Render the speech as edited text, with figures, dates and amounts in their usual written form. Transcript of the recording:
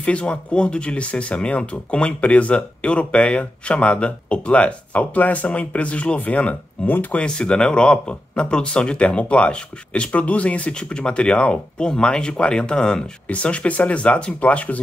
Fez um acordo de licenciamento com uma empresa europeia chamada Oplast. A Oplast é uma empresa eslovena, muito conhecida na Europa, na produção de termoplásticos. Eles produzem esse tipo de material por mais de 40 anos. Eles são especializados em plásticos.